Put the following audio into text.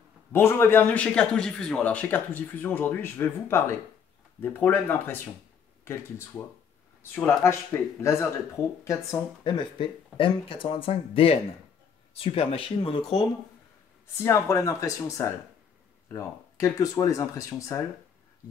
Bonjour et bienvenue chez Cartouche Diffusion. Alors chez Cartouche Diffusion aujourd'hui, je vais vous parler des problèmes d'impression, quels qu'ils soient, sur la HP LaserJet Pro 400 MFP M425DN. Super machine monochrome. S'il y a un problème d'impression sale, alors quelles que soient les impressions sales,